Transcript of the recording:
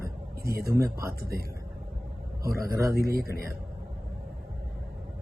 இது எதுவுமே பார்த்ததே இல்லை. அவர் அகராதியிலேயே கிடையாது.